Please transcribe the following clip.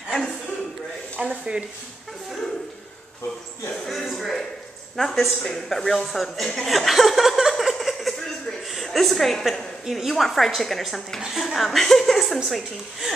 And the food, right? And the food. The food. Yeah. The food is great. Not this food, but real southern food. This food is great too. This is great, but you want fried chicken or something. Some sweet tea.